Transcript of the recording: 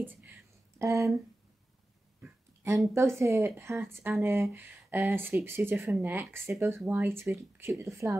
And both her hat and her sleepsuit are from Next. They're both white with cute little flowers.